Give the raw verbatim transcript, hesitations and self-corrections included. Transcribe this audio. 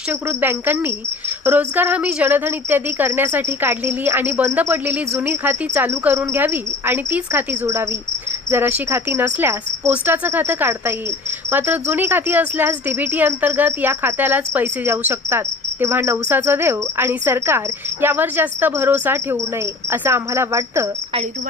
राष्ट्रीयकृत बँकांनी रोजगार हमी, जनधन इत्यादी करण्यासाठी काढलेली आणि बंद पडलेली जुनी खाती चालू करून घ्यावी आणि तीच खाती जोडावी. जर अशी खाती नसल्यास पोस्टाचं खातं काढता येईल. मात्र जुनी खाती असल्यास डीबीटी अंतर्गत या खात्यालाच पैसे जाऊ शकतात. तेव्हा नवसाचा देव आणि सरकार यावर जास्त भरोसा ठेवू नये असं आम्हाला वाटतं. आणि तुम्हाला.